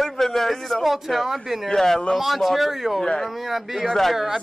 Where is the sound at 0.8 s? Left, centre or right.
Centre.